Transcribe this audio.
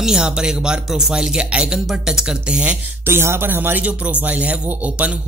हम यहाँ पर एक बार प्रोफाइल के आइकन पर टच करते हैं तो यहाँ पर हमारी जो प्रोफाइल है वो ओपन।